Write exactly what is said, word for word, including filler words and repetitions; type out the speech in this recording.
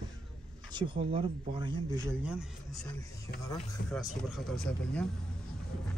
Chexollari bor ekan, bo'shalgan, sal yo'nroq, kraska bir qator sepilgan.